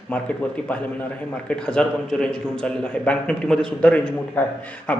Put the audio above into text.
मार्केटवरती पाहायला मिळणार आहे. मार्केट 1000 पॉईंटची रेंज घेऊन चाललेलं आहे. बँक निफ्टीमध्ये सुद्धा रेंज मोठी आहे. हा.